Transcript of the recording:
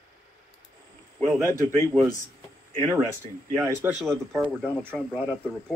Well, that debate was interesting. Yeah, I especially love the part where Donald Trump brought up the report.